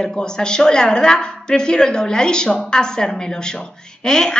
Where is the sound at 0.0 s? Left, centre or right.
Centre.